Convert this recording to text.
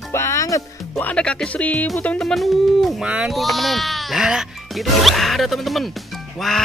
Banget. Wah, ada kaki seribu teman-teman. Mantul teman-teman. Lah, itu juga ada teman-teman. Wah.